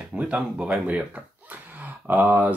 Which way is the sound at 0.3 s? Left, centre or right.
Centre.